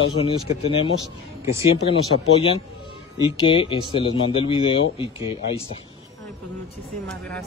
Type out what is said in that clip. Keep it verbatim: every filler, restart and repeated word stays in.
Estados Unidos que tenemos, que siempre nos apoyan y que este, les mandé el video y que ahí está. Ay, pues muchísimas gracias.